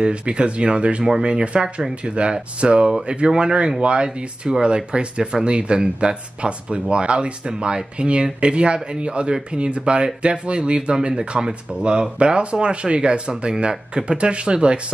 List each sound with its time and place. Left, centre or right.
0.0 s speech: right